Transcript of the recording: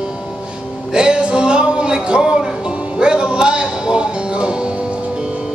There's a lonely corner where the light won't go.